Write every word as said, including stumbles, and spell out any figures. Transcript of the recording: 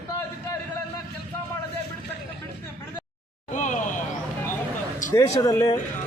ಅಧಿಕಾರಿಗಳನ್ನ ಕೆಲಸ ಮಾಡದೆ ಬಿಡ್ತಕ್ಕ ಬಿಡ್ತೆ ಬಿಡದೆ ದೇಶದಲ್ಲೇ.